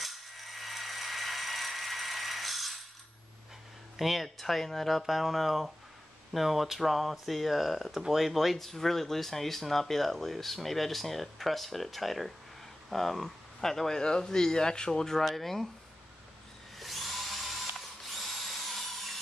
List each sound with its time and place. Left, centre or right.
0.0 s coin: centre
3.9 s speech: centre
8.0 s speech: centre
8.5 s speech: centre
15.1 s speech: centre
16.7 s drill: centre